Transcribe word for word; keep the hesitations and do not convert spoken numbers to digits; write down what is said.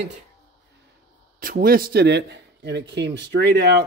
Twisted it, and it came straight out.